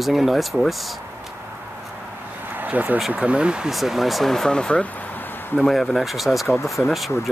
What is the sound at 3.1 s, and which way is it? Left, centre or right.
Speech, centre.